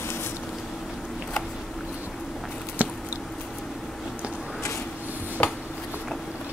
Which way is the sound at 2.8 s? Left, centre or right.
Right.